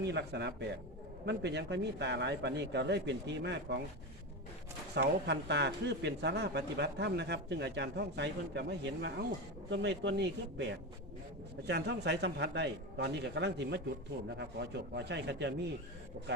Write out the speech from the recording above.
มีลักษณะแปลก มันเป็นหยังค่อยมีตาหลายปานนี้ก็เลยเป็นที่มาของ เสาพันตาคือเป็นศาลาปฏิบัติธรรมนะครับ ซึ่งอาจารย์ท่องใสเพิ่นก็มาเห็นว่าเอ้าต้นไม้ต้นนี้คือแปลก อาจารย์ท่องใสสัมผัสได้ ตอนนี้ก็กำลังสิมาจุดธูปนะครับ ขอโชคขอชัยข้าจะมีโอกาส